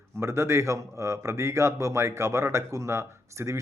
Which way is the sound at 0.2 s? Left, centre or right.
Right.